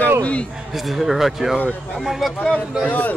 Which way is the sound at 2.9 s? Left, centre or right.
Left.